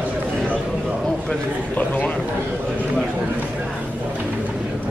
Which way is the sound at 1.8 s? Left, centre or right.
Left.